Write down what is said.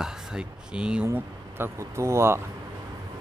最近思ったことは。